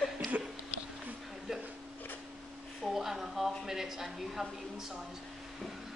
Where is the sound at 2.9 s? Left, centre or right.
Centre.